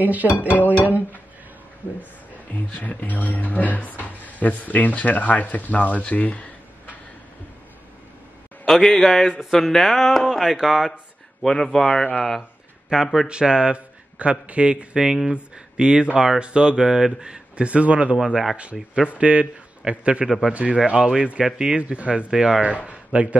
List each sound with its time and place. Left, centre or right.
0.0 s music: right
2.5 s speech: left
8.6 s speech: centre
11.4 s speech: centre
12.0 s speech: left
12.9 s speech: centre
13.3 s speech: centre
15.0 s speech: centre
15.3 s speech: centre
18.1 s speech: centre
19.0 s a man's voice: right
21.8 s speech: right
22.3 s speech: centre
22.8 s a sound: right